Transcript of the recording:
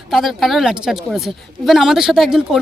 তারা লাঠিচার্জ করেছে। ইভেন আমাদের সাথে একজন।